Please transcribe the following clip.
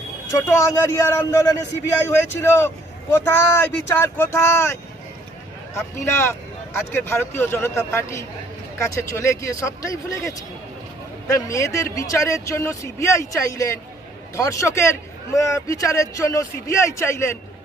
ছোট আঙারিয়ার আন্দোলনে সিবিআই হয়েছিল, কোথায় বিচার, কোথায়? আপনি না আজকের ভারতীয় জনতা পার্টি কাছে চলে গিয়ে সবটাই ভুলে গেছেন। মেয়েদের বিচারের জন্য সিবিআই চাইলেন, ধর্ষকের বিচারের জন্য সিবিআই চাইলেন।